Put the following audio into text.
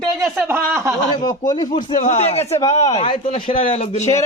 ফুটে গেছে ভাই। ওরে বাবা, কলি ফুটছে ভাই। ফুটে গেছে ভাই। তাই তো না সেরা ডায়লগ দিলেন। সেরা।